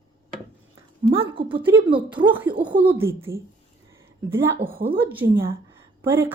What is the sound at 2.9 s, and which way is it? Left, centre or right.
Speech, centre.